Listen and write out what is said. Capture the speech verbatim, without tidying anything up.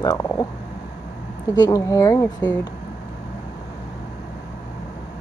No. You're getting your hair and your food.